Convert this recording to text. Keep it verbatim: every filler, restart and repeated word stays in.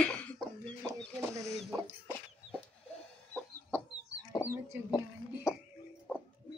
तेल।